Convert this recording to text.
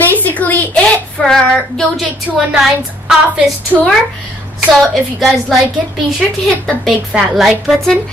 Basically it for our YoJake 219's office tour. So if you guys like it, be sure to hit the big fat like button.